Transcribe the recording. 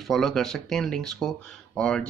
Follow कर सकते हैं इन लिंक्स को। और।